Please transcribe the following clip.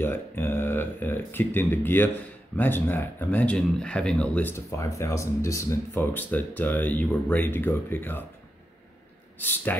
kicked into gear. Imagine that. Imagine having a list of 5,000 dissident folks that you were ready to go pick up.